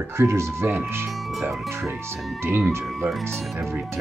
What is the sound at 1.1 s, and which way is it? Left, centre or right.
Speech, centre.